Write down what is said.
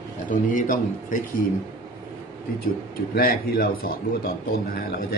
แต่ตัวนี้ต้องใช้คีม ที่จุดแรกที่เราสอดลวดตอนต้นนะฮะเราก็จะ